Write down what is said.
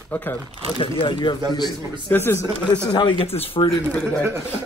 Okay, yeah, you have that. This is how he gets his fruit in for the day.